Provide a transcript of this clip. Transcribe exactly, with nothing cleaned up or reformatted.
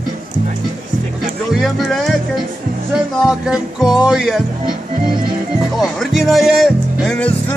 Kdo je mlékem, sluncem, mákem kojen, to hrdina je.